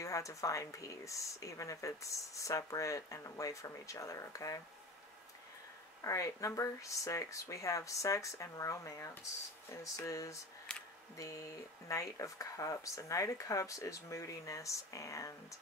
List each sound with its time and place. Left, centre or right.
0.0 s speech: left
6.0 s speech: left
10.7 s a sound: centre
11.1 s speech: left